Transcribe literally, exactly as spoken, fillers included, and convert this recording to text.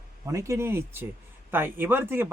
অনেকে নিয়ে নিচ্ছে। তাই এবার থেকে।